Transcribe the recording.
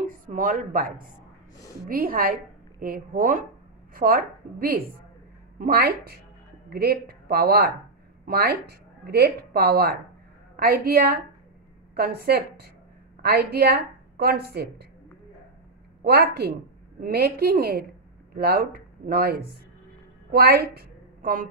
Small bites. Beehive, a home for bees. Might, great power. Might, great power. Idea, concept. Idea, concept. Quacking, making a loud noise. Quiet,